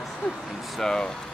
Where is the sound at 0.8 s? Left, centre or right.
Centre.